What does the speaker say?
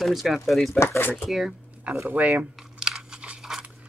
I'm just going to throw these back over here out of the way.